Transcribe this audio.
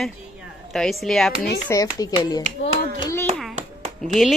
तो इसलिए अपनी सेफ्टी के लिए। वो गीली है। गीली।